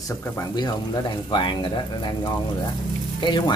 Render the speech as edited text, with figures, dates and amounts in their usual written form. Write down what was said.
Súp các bạn biết không, nó đang vàng rồi đó, nó đang ngon rồi đó. Cái yếu ngoài.